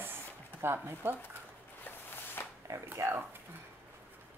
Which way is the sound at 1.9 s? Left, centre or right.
Left.